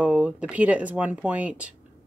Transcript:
The pita is 1 point.